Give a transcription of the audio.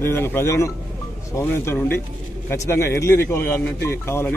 అదేవిధంగా ప్రజలను సమన్వయంతో నుండి ఖచ్చితంగా ఎర్లీ రికవరీ కావాలని.